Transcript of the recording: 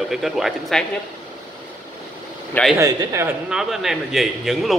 Cái kết quả chính xác nhất. Vậy thì tiếp theo thì muốn nói với anh em là gì? Những lưu.